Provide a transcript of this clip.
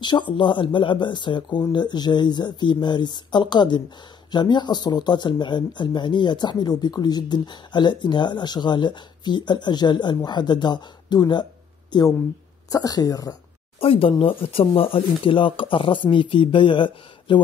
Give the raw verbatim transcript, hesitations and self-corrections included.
إن شاء الله الملعب سيكون جاهز في مارس القادم. جميع السلطات المعنية تحمل بكل جد على إنهاء الأشغال في الأجال المحددة دون يوم تأخير. أيضا تم الانطلاق الرسمي في بيع.